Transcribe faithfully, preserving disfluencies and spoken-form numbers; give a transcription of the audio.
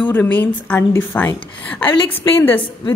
Remains undefined. I will explain this with.